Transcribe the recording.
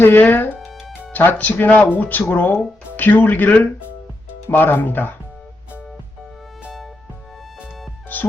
의 좌측이나 우측으로 기울기를 말합니다.